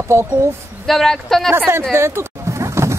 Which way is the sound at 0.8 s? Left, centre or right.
Centre.